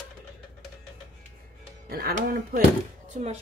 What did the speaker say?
And I don't want to put too much.